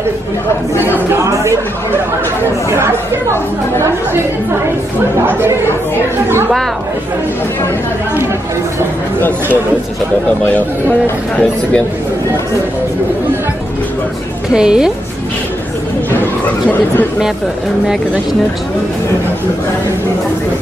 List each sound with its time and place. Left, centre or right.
1.2 s speech: right
5.2 s speech: right
10.4 s speech: left
14.5 s a woman's voice: centre